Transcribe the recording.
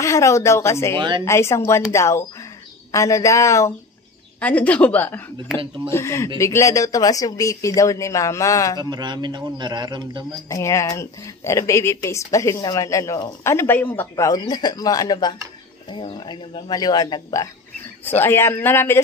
Araw daw kasi. Buwan. Ay, isang buwan daw. Ano daw? Ano daw ba? Biglang tumaas ang BP. Bigla daw tumaas yung BP daw ni Mama. Saka marami na akong nararamdaman. Ayan. Pero baby face pa rin naman, ano. Ano ba yung background? Ano ba? Ano ba? Maliwanag ba? So, ayan. Marami daw.